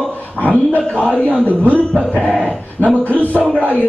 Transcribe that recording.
அந்த காரியம், அந்த விருப்பத்தை நம்ம கிறிஸ்தவங்களா.